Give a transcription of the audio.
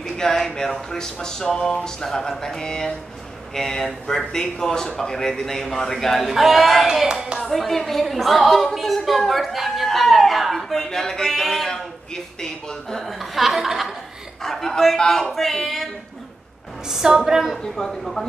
Ibibigay, merong Christmas songs na kakantahin, and birthday ko, so pakiready na yung mga regalo niyo lahat. Birthday mo yan, Isa. Oo, mismo, birthday niya talaga. Happy birthday, Maglalagay kami friend! ng gift table doon. Happy birthday, friend! Sobrang